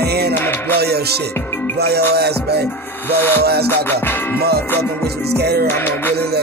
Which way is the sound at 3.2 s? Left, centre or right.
Left.